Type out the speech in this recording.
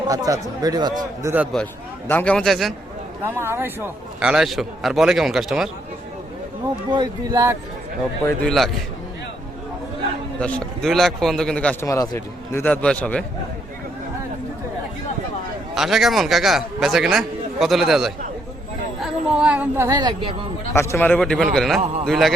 আচ্ছা আচ্ছা, বেটি বাচ্চা, দুই দাঁত বয়স। দাম কেমন চাইছেন? দাম 250। 250। আর বলে কেমন কাস্টমার? 90, 2 লাখ। 90, 2 লাখ। দর্শক, 2 লাখ পর্যন্ত কিন্তু কাস্টমার আছে। এটি দুই দাঁত বয়স হবে। আশা কেমন কাকা, বেচা কিনা কত হলে দেওয়া যায়? এখন বাবা, এখন বেচাই লাগবে এখন। কাস্টমারের উপর ডিপেন্ড করে না, 2 লাখ।